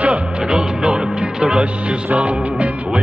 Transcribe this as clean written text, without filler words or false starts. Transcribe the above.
Go north, the rush is on.